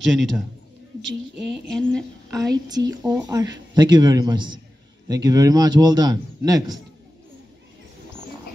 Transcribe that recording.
Janitor. Ganitor. Thank you very much. Thank you very much. Well done. Next.